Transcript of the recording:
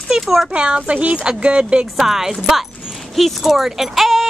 64 pounds, so he's a good big size, but he scored an A.